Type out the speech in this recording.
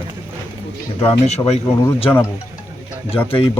কিন্তু আমি সবাইকে অনুরোধ জানাবো যাতে এই।